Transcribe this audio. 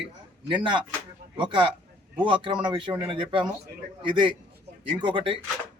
నిన్న ఒక భూ ఆక్రమణ విషయం నిన్న చెప్పాము. ఇది ఇంకొకటి.